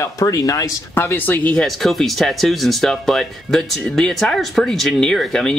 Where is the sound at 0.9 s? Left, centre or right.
Left.